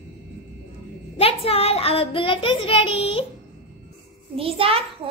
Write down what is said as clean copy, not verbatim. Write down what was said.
That's all, our bullet is ready. These are